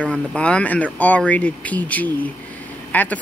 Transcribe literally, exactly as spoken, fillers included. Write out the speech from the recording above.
On the bottom, and they're all rated P G. I have to